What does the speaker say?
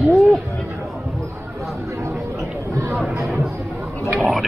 Åh,